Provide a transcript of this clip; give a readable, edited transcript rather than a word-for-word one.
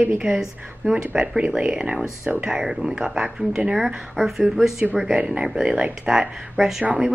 Because we went to bed pretty late and I was so tired when we got back from dinner. Our food was super good and I really liked that restaurant we